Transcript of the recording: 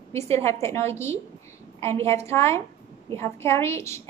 We still have technology and we have time, we have courage.